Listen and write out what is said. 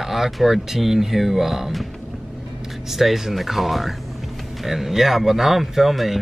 Awkward teen who stays in the car. And yeah, but now I'm filming.